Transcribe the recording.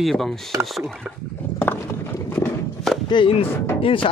Hi bang si su. Ke in sa.